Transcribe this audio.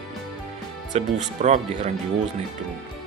Це був справді грандіозний труд.